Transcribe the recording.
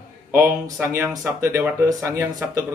Ong Sang Hyang Sapta Dewata, Sang Hyang Sapta.